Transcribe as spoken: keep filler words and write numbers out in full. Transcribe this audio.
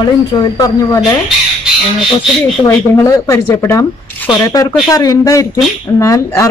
നമ്മൾ ഇൻട്രോയിൽ പറഞ്ഞ പോലെ കുറച്ച് വീട്ടുവൈദ്യങ്ങൾ പരിചയപ്പെടാം. കുറെ പേർക്കൊക്കെ അറിയുന്നതായിരിക്കും, എന്നാൽ.